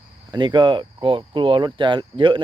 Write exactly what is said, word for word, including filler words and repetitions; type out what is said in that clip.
อันนี้ก็กลัวรถจะเยอะนะ